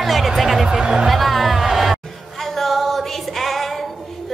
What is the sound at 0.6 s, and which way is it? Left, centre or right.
Speech, right.